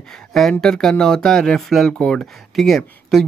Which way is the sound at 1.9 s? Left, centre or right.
Centre.